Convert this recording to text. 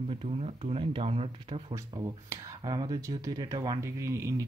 229 downward একটা force পাবো। আর আমাদের যেহেতু এটা একটা 1 ডিগ্রি।